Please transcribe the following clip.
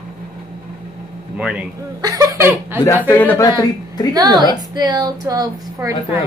Good morning. Ay, good afternoon na pala. 3 na ba? No, it's still 12:45.